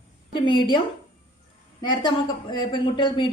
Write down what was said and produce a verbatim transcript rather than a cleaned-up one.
Medium, നേരത്തെ നമ്മൾ പെൺകുട്ടികൾ മീഡിയം.